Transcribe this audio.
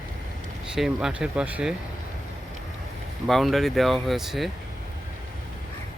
সেই মাঠের পাশে বাউন্ডারি দেওয়া হয়েছে।